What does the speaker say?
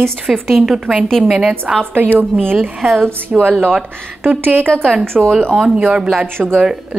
Least 15 to 20 minutes after your meal helps you a lot to take a control on your blood sugar.